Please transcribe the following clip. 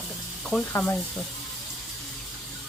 거기 가만히 있어.